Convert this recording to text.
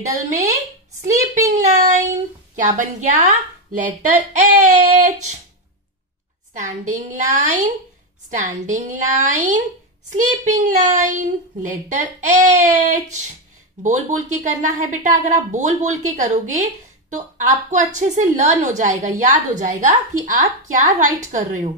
Middle में sleeping line. क्या बन गया? Letter H। Standing line, standing line, sleeping line, letter H। बोल बोल के करना है बेटा, अगर आप बोल बोल के करोगे तो आपको अच्छे से लर्न हो जाएगा, याद हो जाएगा कि आप क्या राइट कर रहे हो।